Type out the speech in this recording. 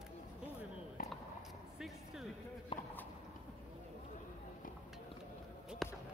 Holy moly. 6-2.